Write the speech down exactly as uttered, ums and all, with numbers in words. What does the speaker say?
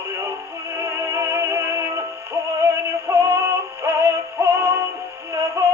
When you come back home, never.